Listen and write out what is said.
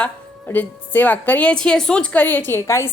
સેવા કરીએ છીએ, શું જ કરીએ છીએ, કાંઈ.